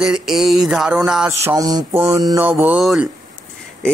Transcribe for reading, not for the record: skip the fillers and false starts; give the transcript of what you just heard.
এই ধারণা সম্পূর্ণ ভুল।